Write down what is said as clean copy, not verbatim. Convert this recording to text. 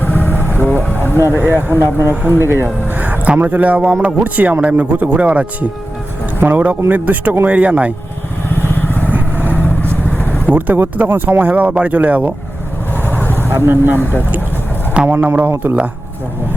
তো আপনার এখন আপনারা কোন দিকে যাবেন? আমরা চলে যাবো, আমরা ঘুরছি, আমরা এমনি ঘুরে ঘুরে বেড়াচ্ছি, মানে ওরকম নির্দিষ্ট কোনো এরিয়া নাই। ঘুরতে ঘুরতে তখন সময় হবে, আবার বাড়ি চলে যাবো। আপনার নামটা কি? আমার নাম রহমতুল্লাহ।